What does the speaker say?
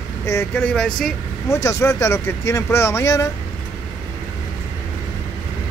¿Qué les iba a decir? Mucha suerte a los que tienen prueba mañana.